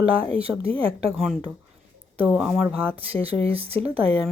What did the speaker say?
এইসব দিয়ে একটা ঘন্ট। তো আমার ভাত শেষ হয়ে এসেছিলো, তাই আমি।